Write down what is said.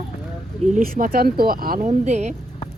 ইলিশ মাচান তো আনন্দে।